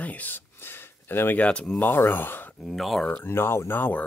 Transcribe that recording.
Nice. And then we got Maro Nauer.